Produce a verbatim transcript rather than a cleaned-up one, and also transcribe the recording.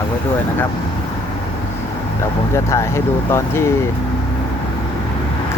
ไว้ด้วยนะครับ เดี๋ยวผมจะถ่ายให้ดูตอนที่